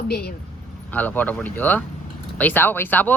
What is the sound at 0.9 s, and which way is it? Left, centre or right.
Speech, centre.